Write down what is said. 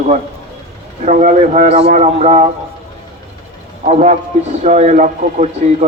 সংগ্রামী ভাইয়ের আমার, আমরা অবাক বিস্ময়ে লক্ষ্য করছি।